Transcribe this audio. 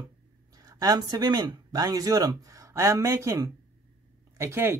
I am swimming. Ben yüzüyorum. I am making a cake.